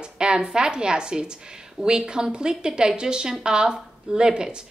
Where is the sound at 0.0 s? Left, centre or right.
Right.